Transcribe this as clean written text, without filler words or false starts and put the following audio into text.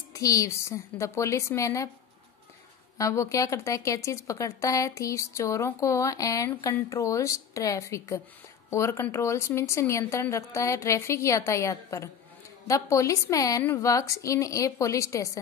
Thieves. The policeman है वो क्या करता है, कैचेज पकड़ता है, थीव्स चोरों को, and controls traffic, और कंट्रोल्स मीन्स नियंत्रण रखता है ट्रैफिक यातायात पर। The policeman works in a police station.